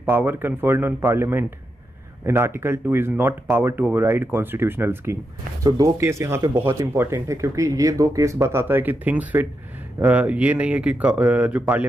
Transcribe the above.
Power conferred on parliament in Article 2 is not power to override constitutional scheme. तो दो case यहाँ पे बहुत इंपॉर्टेंट है, क्योंकि ये दो केस बताता है कि थिंग्स फिट ये नहीं है कि जो पार्लियामेंट।